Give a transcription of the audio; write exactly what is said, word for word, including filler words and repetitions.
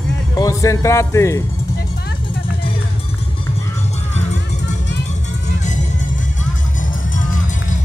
Concéntrate.